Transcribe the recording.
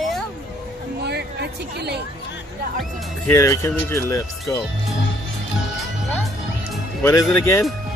More articulate. Here, we can read your lips. Go. What is it again?